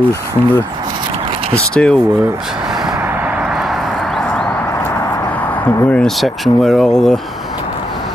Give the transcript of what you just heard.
From the steelworks. We're in a section where all the